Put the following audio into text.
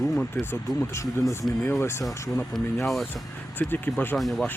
Думати, задумати, що людина змінилася, що вона помінялася. Це тільки бажання ваше.